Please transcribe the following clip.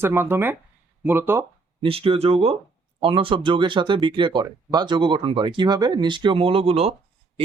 এর মাধ্যমে মূলত নিষ্ক্রিয় যৌগ অন্য সব যৌগের সাথে বিক্রিয়া করে বা যৌগ গঠন করে। কিভাবে? নিষ্ক্রিয় মৌলগুলো।